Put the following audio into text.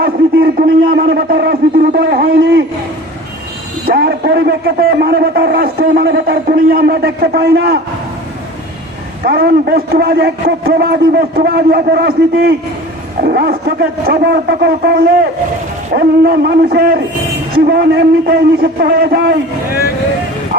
রাজনীতির দুনিয়া, মানবতার রাজনীতির উদয় হয়নি, যার পরিপ্রেক্ষিতে মানবতার রাষ্ট্র, মানবতার দুনিয়া আমরা দেখতে পাই না। কারণ বস্তুবাদী, একচ্ছত্রবাদী, বস্তুবাদী অপরাজনীতি রাষ্ট্রকে জবরদখল করলে অন্য মানুষের জীবন এমনিতেই নিষিদ্ধ হয়ে যায়।